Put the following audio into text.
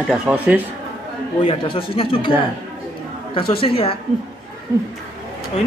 Ada sosis. Oh ya, ada sosisnya juga. Ada sosis ya. Oh, ini.